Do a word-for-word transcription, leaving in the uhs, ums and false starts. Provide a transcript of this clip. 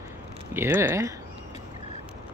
Yeah.